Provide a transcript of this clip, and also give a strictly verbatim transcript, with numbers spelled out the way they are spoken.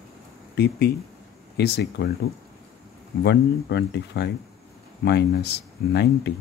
TP is equal to one twenty five minus ninety.